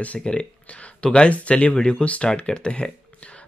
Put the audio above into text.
कैसे करें। तो गाइस चलिए वीडियो को स्टार्ट करते हैं।